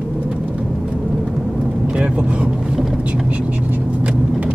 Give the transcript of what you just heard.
Careful.